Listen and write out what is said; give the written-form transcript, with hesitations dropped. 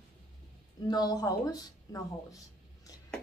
No holes, no holes.